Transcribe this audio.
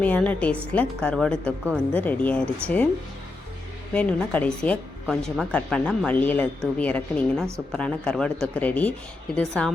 உண்மையான டேஸ்ட்டில் கருவாடு தொக்கு வந்து ரெடி ஆயிடுச்சு. வேணும்னா கடைசியாக கொஞ்சமாக கட் பண்ண மல்லியில் தூவி இறக்குனிங்கன்னா சூப்பரான கருவாடு தொக்கு ரெடி. இது.